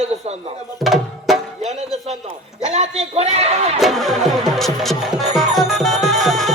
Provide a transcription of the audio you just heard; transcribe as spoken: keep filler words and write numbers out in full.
எனக்கு சொந்தம், எனக்கு சொந்தம். எல்லாத்தையும் கொலை.